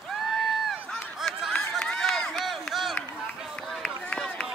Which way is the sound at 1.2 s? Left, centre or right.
Centre.